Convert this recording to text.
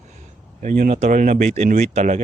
Yan yung natural na bait and wait talaga.